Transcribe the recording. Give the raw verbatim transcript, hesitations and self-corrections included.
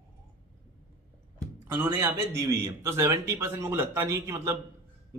उन्होंने यहाँ पे दी हुई है। तो सेवेंटी परसेंट मेरे को लगता नहीं कि मतलब।